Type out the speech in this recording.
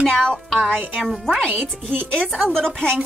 Now, I am right. He is a little penguin.